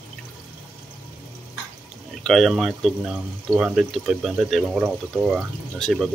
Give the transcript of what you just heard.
Kaya mga itlog ng 200 to 500. Ewan ko lang kung totoo ah. Kasi bago.